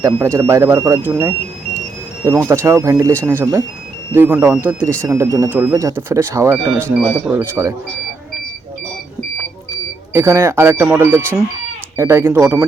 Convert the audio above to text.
Temperature বাইরে বার করার জন্যে, এবং তাছাড়াও ভেন্টিলেশন হিসাবে 2 ঘন্টা অন্তর 30 সেকেন্ডের জন্য চলবে, যাতে ফ্রেশ হাওয়া একটা মেশিনের মধ্যে প্রবেশ করে। এখানে আর একটা মডেল দেখছেন, এটাই কিন্তু অটোমেটিক।